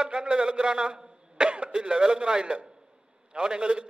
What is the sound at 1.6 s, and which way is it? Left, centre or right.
A man's voice, right.